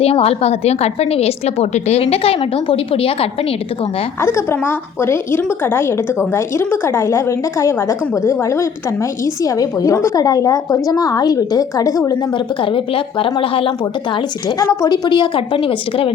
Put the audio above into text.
வால்பாகத்தையும் cut பண்ணி வேஸ்ட்டில் போட்டுட்டு வெண்டைக்காய் மட்டும் பொடி பொடியாக கட் பண்ணி எடுத்துக்கோங்க. அதுக்கப்புறமா ஒரு இரும்பு கடாய் எடுத்துக்கோங்க. இரும்பு கடாயில் வெண்டைக்காயை வதக்கும் போது வழுவழுப்பு தன்மை ஈஸியாகவே போயிடும். இரும்பு கடாயில் கொஞ்சமாக ஆயில் விட்டு கடுகு, உளுந்தம்பருப்பு, கருவேப்பிலை, வரமிளகாயெல்லாம் போட்டு தாளிச்சிட்டு நம்ம பொடி பொடியாக கட் பண்ணி வச்சிருக்கிற.